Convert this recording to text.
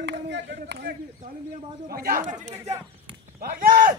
ताली लिया बाद। भाग जा।